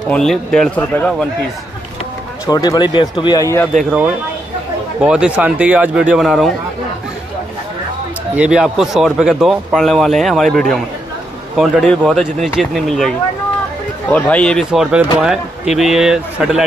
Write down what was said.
Only 150 रुपये का one piece. छोटी बड़ी बेस्ट भी आई है, आप देख रहे हो। बहुत ही शांति की आज वीडियो बना रहा हूँ। ये भी आपको 100 रुपये के दो पड़ने वाले हैं हमारी वीडियो में। क्वान्टिटी भी बहुत है, जितनी चाहिए इतनी मिल जाएगी। और भाई ये भी 100 रुपये के दो हैं। टीवी ये सैटेलाइट।